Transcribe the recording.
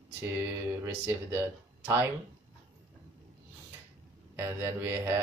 to receive the time. And then we